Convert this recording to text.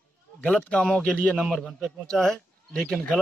गलत कामों के लिए नंबर 1 पे पहुंचा है, लेकिन गलत।